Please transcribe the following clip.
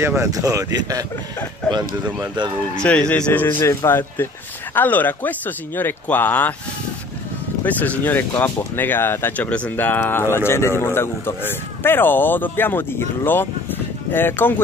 Chiama Antonio, quando ti ho mandato un video. Sì, infatti. Allora, questo signore qua, vabbè, non è che ti ha già presentato la gente di Montaguto. Però dobbiamo dirlo, con